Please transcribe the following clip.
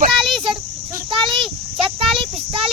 47, 46, 46, 45.